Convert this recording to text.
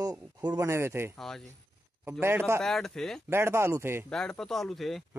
खूड़ बने हुए थे। हाँ जी। तो बेड पर बेड थे, बेड पर आलू थे। बेड पर तो आलू थे।